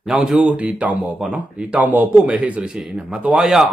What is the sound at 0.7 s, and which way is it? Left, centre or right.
Speech, right.